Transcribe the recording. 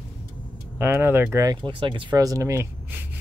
I don't know there, Greg. Looks like it's frozen to me.